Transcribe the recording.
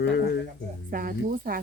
สาธุสา